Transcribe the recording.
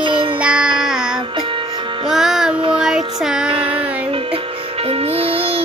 Love one more time. I need.